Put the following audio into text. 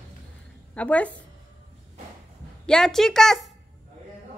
Ah, pues. Ya, chicas.